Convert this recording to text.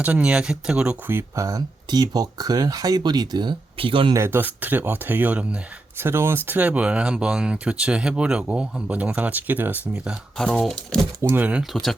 사전 예약 혜택으로 구입한 디버클 하이브리드 비건 레더 스트랩. 아, 되게 어렵네. 새로운 스트랩을 한번 교체해 보려고 한번 영상을 찍게 되었습니다. 바로 오늘 도착.